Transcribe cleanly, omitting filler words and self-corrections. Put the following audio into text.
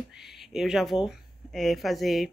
Eu já vou fazer.